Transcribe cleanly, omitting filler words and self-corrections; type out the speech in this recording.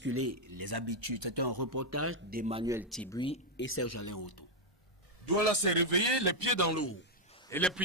Les habitudes. C'est un reportage d'Emmanuel Tibui et Serge Alain Otto. Douala s'est réveillé les pieds dans l'eau. Et les